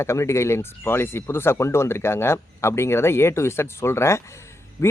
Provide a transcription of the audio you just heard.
Community guidelines policy புதுசாக கொண்டு வந்திருக்காங்க அப்படிங்கிறத A to Z சொல்கிறேன்.